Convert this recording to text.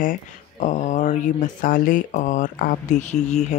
है और ये मसाले और आप देखिए ये है।